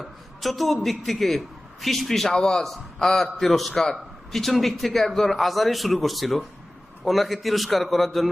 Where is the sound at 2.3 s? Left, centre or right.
Centre.